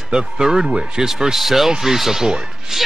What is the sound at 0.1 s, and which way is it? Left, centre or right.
Speech, centre.